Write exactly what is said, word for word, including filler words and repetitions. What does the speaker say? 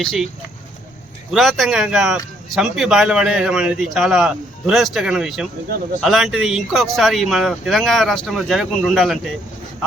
చేసి పురాతనంగా చంపి బాయిలపడేయడం అనేది చాలా దురదృష్టకరమైన విషయం. అలాంటిది ఇంకొకసారి మన తెలంగాణ రాష్ట్రంలో జరగకుండా ఉండాలంటే.